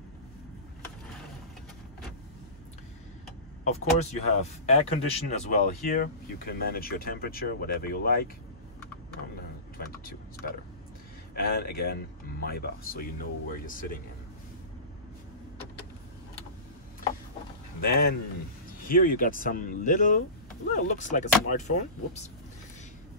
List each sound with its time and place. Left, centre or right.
3.6 s speech: left
9.8 s a sound: left
11.3 s speech: left
17.7 s speech: left